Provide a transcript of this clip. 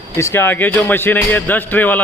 इसके आगे जो मशीन है ये 10 ट्रे वाला।